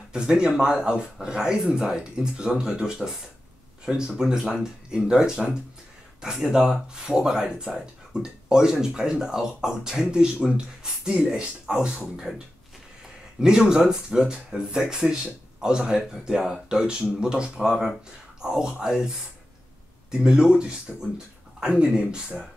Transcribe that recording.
Dass wenn ihr mal auf Reisen seid, insbesondere durch das schönste Bundesland in Deutschland, dass ihr da vorbereitet seid und Euch entsprechend auch authentisch und stilecht ausdrücken könnt. Nicht umsonst wird Sächsisch außerhalb der deutschen Muttersprache auch als die melodischste und angenehmste